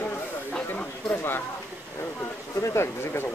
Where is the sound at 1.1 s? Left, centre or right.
Left.